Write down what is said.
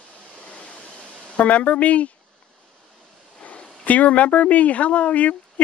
Remember me? Do you remember me? Hello, you.